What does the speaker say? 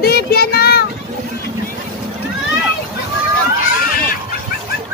Dave, yan na!